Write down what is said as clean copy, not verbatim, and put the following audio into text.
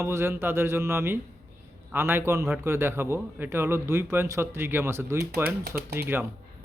বুঝেন তাদের জন্য আমি আনায় কনভার্ট করে দেখাবো। এটা হলো 2.36 গ্রাম আছে, 2.36 গ্রাম।